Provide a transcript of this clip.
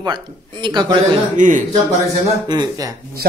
Enika kore koi. Etia parise na? Etia.